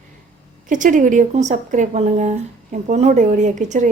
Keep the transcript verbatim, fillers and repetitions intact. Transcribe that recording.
Khichdi வீடியோக்கும் subscribe பண்ணுங்கள். என் பொண்ணுடைய video khichdi.